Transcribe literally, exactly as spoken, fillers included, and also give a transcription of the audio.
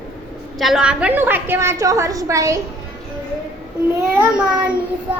ચાલો, આગળનું વાક્ય વાંચો હર્ષભાઈ. મેળામાં નિશા.